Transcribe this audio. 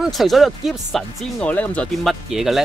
咁除咗呢個 Gibson 之外咧，咁仲有啲乜嘢嘅咧？